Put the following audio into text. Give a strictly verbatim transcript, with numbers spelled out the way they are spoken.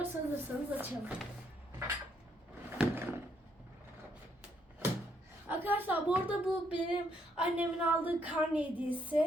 Hazırsanız açalım. Arkadaşlar, bu arada bu benim annemin aldığı karne hediyesi.